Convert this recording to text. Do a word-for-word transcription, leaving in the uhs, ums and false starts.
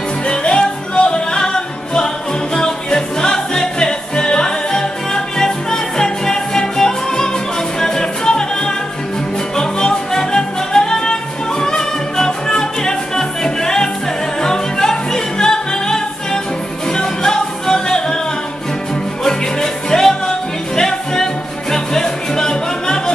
Ustedes lo verán cuando una fiesta se crece. Cuando una fiesta se crece, como ustedes lo verán, como ustedes lo verán, cuando una fiesta se crece. La universidad merece un aplauso le darán, porque en este dos mil trece Gran Festival van a